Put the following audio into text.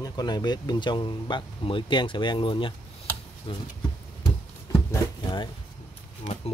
Con này bên trong bát mới keng xà beng luôn nhá. Đây, đấy. Mặt.